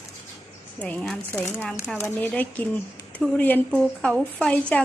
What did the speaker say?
สวยงามสวยงามค่ะ วันนี้ได้กินทุเรียนภูเขาไฟจาก